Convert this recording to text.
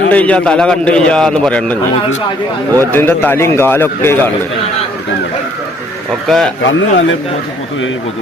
കണ്ടില്ല, തല കണ്ടില്ല എന്ന് പറയണ്ട. പോത്തിന്റെ തലയും കാലൊക്കെ കാണുന്നത് ഒക്കെ. കന്ന് നല്ല പോത്ത്.